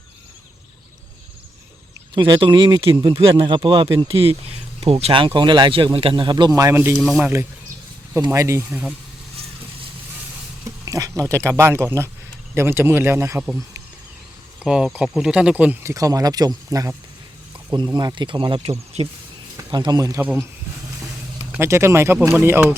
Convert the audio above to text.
สงสัยตรงนี้มีกลิ่นเพื่อนๆนะครับ เพราะว่าเป็นที่ผูกช้างของหลายๆเชือกเหมือนกันนะครับร่มไม้มันดีมากๆเลย ร่มไม้ดีนะครับ อ่ะเราจะกลับบ้านก่อนนะเดี๋ยวมันจะมืดแล้วนะครับ ผม ก็ขอบคุณทุกท่านทุกคนที่เข้ามารับชมนะครับ ขอบคุณมากๆที่เข้ามารับชมคลิป พังคำหมื่นครับผม มาเจอกันใหม่ครับผมวันนี้เอา